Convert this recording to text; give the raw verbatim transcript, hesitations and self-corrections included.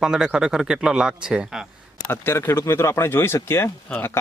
પાંદડે ખરેખર કેટલો લાગ છે. હા. અત્યારે ખેડૂત મિત્રો, આપણે જોઈ શકીએ. આ.